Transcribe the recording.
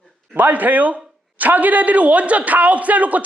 말 돼요? 자기네들이 원전 다 없애놓고.